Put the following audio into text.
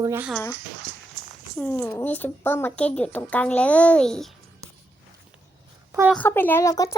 นะคะ นี่ซูเปอร์มาร์เก็ตอยู่ตรงกลางเลย พอเราเข้าไปแล้วเราก็จะ